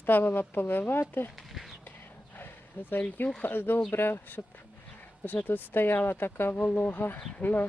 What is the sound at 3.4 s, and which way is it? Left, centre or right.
Speech, left.